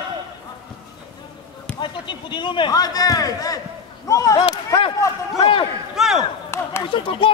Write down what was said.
Hai tot timpul din lume! Haide! Nu lasă! Hai! Dă-i-o! Uite-l pe.